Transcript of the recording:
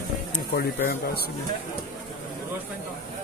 Μια κολλή επέμβαση.